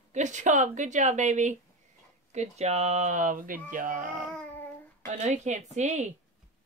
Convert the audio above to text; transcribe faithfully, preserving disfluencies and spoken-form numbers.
Good job. Good job, baby. Good job. Good job. Oh, no, you can't see.